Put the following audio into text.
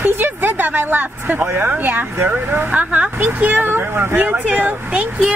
He just did that, my left. Oh yeah? Yeah. You there right now? Uh-huh. Thank you. Have a great one, okay? You too. Thank you.